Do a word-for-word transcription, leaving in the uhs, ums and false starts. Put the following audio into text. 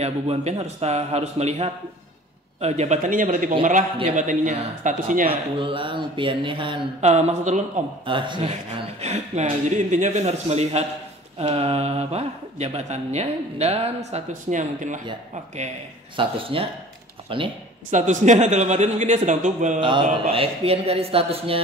Ya, bubuhan pian harus ta- harus melihat uh, jabatannya berarti Pak Umar lah, ya. Jabatannya, nah, statusnya. Apa pulang pian nih han? Uh, maksud ulun om. Ah, silakan. Nah, jadi intinya pian harus melihat uh, apa jabatannya dan statusnya mungkin lah. Ya. Oke. Statusnya apa nih? Statusnya dalam artian mungkin dia sedang tubel atau apa. Oh, Baik pian kali statusnya.